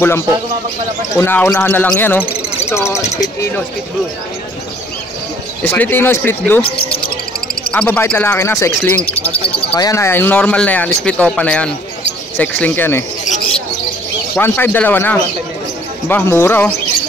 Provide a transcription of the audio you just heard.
Lang po. Una-unahan na lang yan, oh. Ito, split ino, split blue. Split ino, split blue. Ah, babae at lalaki na, sex link. Ayan, ayan, yung normal na yan, split opa na yan. Sex link yan eh. 1.5 dalawa na. Bah, mura oh.